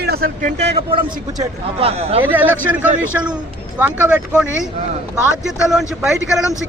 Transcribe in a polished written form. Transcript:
అసలు టెంట్ వేయకపోవడం సిగ్గుచేటు. Election commission వంక పెట్టుకొని బాధ్యతలోంచి బయటికి వెళ్ళడం.